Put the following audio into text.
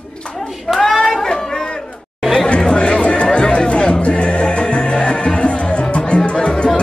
Ay, qué pena.